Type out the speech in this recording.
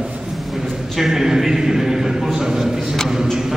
Quella cerca di navigli che venne percorsa ad altissima velocità.